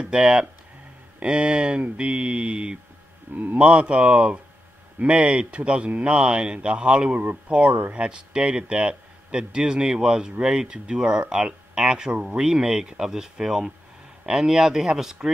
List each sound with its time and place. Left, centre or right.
0.0 s speech: centre
7.2 s speech: right; by 12.1 s centre
12.1 s speech: right
12.4 s speech: centre